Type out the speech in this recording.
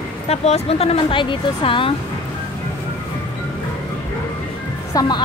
Tapos, punta naman tayo dito sa.